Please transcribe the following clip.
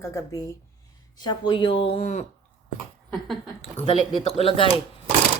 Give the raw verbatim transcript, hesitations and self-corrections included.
Kagabi. Siya po yung... Dali, dito ko ilagay.